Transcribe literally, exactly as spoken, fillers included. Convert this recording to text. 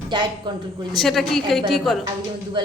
Diet control করি। সেটা কি- কি করো? আগে যেমন দুবেলা।